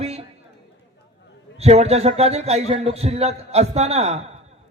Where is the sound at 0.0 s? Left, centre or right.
Right.